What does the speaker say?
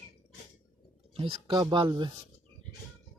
इसका बल्ब।